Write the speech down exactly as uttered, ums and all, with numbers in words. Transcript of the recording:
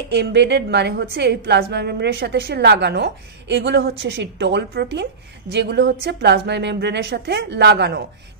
Embedded মানে হচ্ছে এই প্লাজমা মেমব্রেনের সাথে সে লাগানো। এগুলো হচ্ছে সেই টল প্রোটিন, যেগুলো হচ্ছে প্লাজমা মেমব্রেনের সাথে লাগানো।